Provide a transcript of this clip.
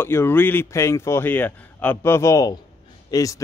What you're really paying for here, above all, is the